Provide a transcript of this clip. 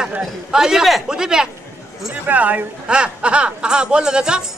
Hudi be. Hudi be. Hudi be ayu. Ha, aha, aha, बोल दादा.